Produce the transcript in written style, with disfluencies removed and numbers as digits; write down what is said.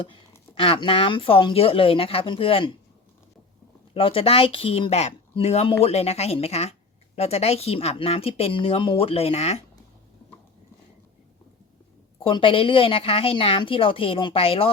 อาบน้ำฟองเยอะเลยนะคะเพื่อนๆ เราจะได้ครีมแบบเนื้อมูสเลยนะคะ เห็นไหมคะ เราจะได้ครีมอาบน้ำที่เป็นเนื้อมูสเลยนะ คนไปเรื่อยๆนะคะ ให้น้ำที่เราเทลงไปรอบ